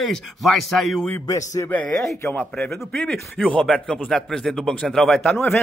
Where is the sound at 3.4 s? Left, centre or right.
Left.